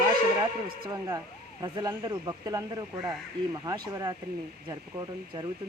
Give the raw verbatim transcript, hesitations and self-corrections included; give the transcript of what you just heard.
మహాశివరాత్రి ఉత్సవంగా ప్రజలందరూ, భక్తులందరూ కూడా ఈ మహాశివరాత్రిని జరుపుకోవడం జరుగుతుంది.